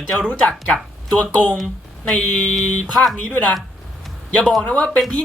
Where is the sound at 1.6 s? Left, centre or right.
Centre.